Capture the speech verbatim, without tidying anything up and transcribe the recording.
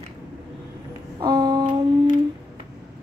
Um.